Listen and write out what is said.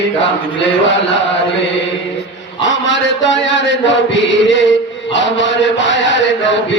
কামলেওয়ালা রে। আমার দয়ার নবী রে, আমার মায়ার নবী।